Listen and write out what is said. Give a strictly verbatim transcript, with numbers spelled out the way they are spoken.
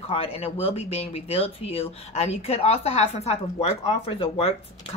Card, and it will be being revealed to you. Um, you could also have some type of work offers or work.